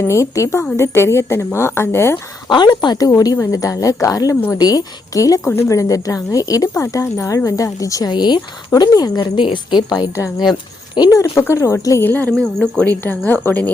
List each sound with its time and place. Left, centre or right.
0.1 s a woman's voice: left
2.5 s speech: left
3.5 s a woman's voice: left
4.5 s a woman's voice: left
5.5 s speech: left
8.1 s speech: left
8.8 s speech: left
10.2 s speech: left
10.5 s speech: left
11.1 s speech: left
12.0 s speech: left
12.4 s speech: centre
13.0 s speech: left